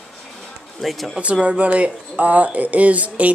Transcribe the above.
Later. What's up, everybody? It is 8.